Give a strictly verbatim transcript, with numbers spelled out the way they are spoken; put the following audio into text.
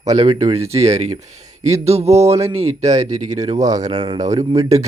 വല്ല വിട്ടുവീഴ്ച ചെയ്യായിരിക്കും. ഇതുപോലെ നീറ്റായിട്ടിരിക്കുന്ന ഒരു വാഹനമാണ്, ഒരു മിടുക്കൻ.